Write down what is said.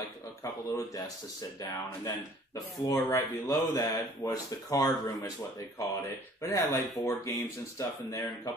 Like a couple little desks to sit down, and then the floor right below that was the card room, is what they called it. But it had like board games and stuff in there, and a couple.